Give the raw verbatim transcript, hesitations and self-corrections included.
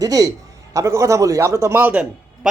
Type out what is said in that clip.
দিদি, আপনাকে কথা বলি, আপনি তো মাল দেন।